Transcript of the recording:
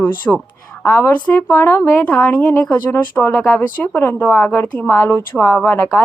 છું. આ વર્ષે પણ મેં ધાણી અને ખજૂરનો સ્ટોલ લગાવ્યો છે, પરંતુ આગળથી માલ ઓછો આવવાના કારણે.